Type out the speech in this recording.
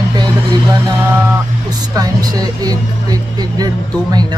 पे तकरीबन उस टाइम से एक 1.5-2 महीना।